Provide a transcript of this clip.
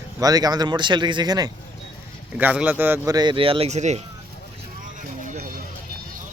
বাদিকে আমাদের motor cycle রেখেছে এখানে। গাছগুলা তো একবারে রেয়ার লাগছে রে।